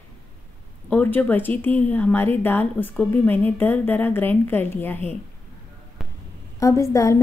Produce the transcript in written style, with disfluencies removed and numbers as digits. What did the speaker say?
और जो बची थी हमारी दाल उसको भी मैंने दरदरा ग्राइंड कर लिया है। अब इस दाल में।